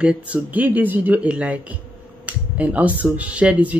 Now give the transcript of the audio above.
Get to give this video a like and also share this video.